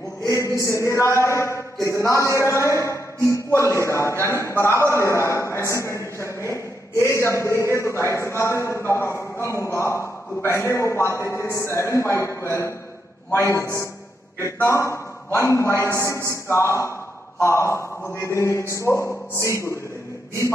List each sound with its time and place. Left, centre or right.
0.3 s a man's voice: left